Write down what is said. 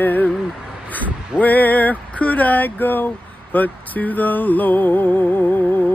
Where could I go but to the Lord?